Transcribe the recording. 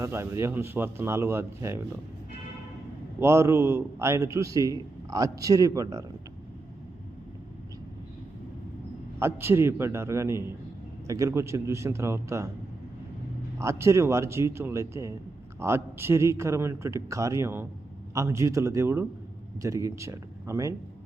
రాయబడింది. యోహాను సువార్త 4వ అధ్యాయంలో వారు ఆయన చూసి ఆశ్చర్యపడ్డారంట. ఆశ్చర్యపడ్డారు. కానీ దగ్గరకు వచ్చి చూసిన తర్వాత ఆశ్చర్యం వారి జీవితంలో అయితే ఆశ్చర్యకరమైనటువంటి కార్యం ఆమె జీవితంలో దేవుడు జరిగించాడు. ఆమేన్.